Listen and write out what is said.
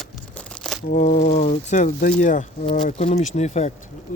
Це дає економічний ефект.